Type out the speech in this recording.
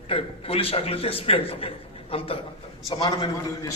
అంటే పోలీస్ శాఖలో అయితే ఎస్పీ అంటాం మనం. అంత సమానమైన ఉద్యోగం.